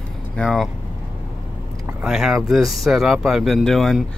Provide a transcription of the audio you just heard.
Now, I have this set up. I've been doing.